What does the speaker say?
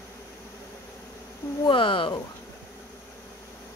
Whoa.